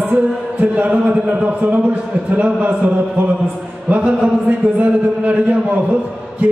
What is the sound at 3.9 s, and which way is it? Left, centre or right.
Speech, right.